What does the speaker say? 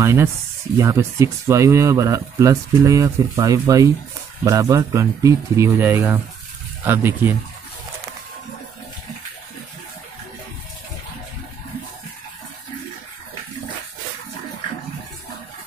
Minus यहाँ पे 6y हो जाएगा, बराबर प्लस फिर लगेगा, फिर 5y बराबर 23 हो जाएगा। अब देखिए।